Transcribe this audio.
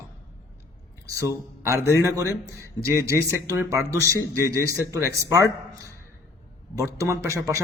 So আর দেরি না করে যে যেই সেক্টরে পারদর্শী, যে যেই সেক্টর এক্সপার্ট, বর্তমান পেশার।